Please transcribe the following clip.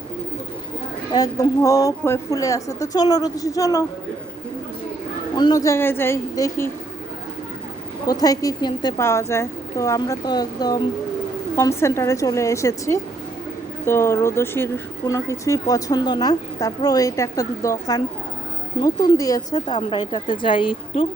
একদম হোপ হয়ে ফুলে আছে। তো চলো রোদসী, চলো অন্য জায়গায় যাই, দেখি কোথায় কি কিনতে পাওয়া যায়। তো আমরা তো একদম কম সেন্টারে চলে এসেছি। তো রোদসীর কোনো কিছুই পছন্দ না। তারপরেও এটা একটা দোকান নতুন দিয়েছে, তো আমরা এটাতে যাই একটু।